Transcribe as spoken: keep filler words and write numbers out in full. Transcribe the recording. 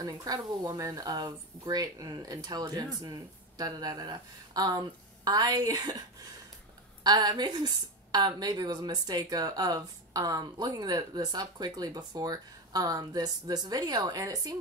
An incredible woman of grit and intelligence Yeah. and da da da da da. Um, I, I made this, uh, maybe it was a mistake of, of um, looking this up quickly before um, this, this video, and it seemed